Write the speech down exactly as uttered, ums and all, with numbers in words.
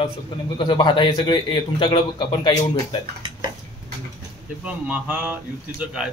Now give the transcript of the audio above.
असू शकतो. नेमकं कसं पाहता हे सगळे हे तुमच्याकडे पण काही येऊन भेटतात? हे पण महायुतीचं काय?